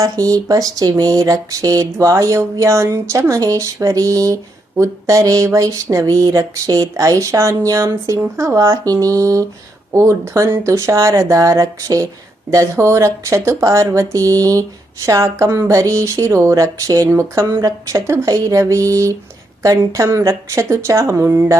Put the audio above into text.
हि पश्चिमे रक्षेद्वायव्याञ्च महेश्वरी। उत्तरे वैष्णवी रक्षेत् ऐशान्यां सिंहवाहिनी। ऊर्ध्वं तु शारदा रक्षे दधो रक्षतु पार्वती। शाकम्भरी शिरो रक्षेन्मुखं रक्षतु भैरवी। कण्ठं रक्षतु चामुण्डा।